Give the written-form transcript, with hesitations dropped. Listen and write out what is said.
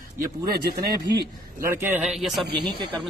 ये पूरे जितने भी लड़के हैं ये सब यहीं के कर्म।